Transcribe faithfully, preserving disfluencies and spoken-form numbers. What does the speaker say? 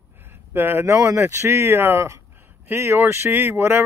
The, knowing that she, uh, he or she, whatever.